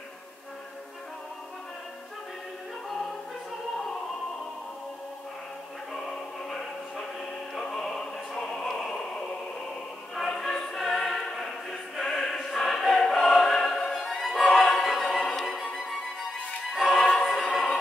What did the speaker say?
And the government shall be upon his shoulders. And his name shall be called Wonderful Counselor.